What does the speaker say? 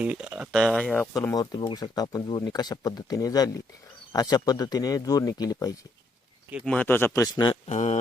आता ह्या कलमावरती बघू शकता आपण जोडणी कशा पद्धतीने झाली. अशा पद्धतीने जोडणी केली पाहिजे. एक महत्त्वाचा प्रश्न.